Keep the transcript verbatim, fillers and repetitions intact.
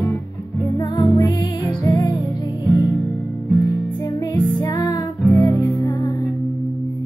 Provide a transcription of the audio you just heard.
Ianao irery tsy misy antery fa.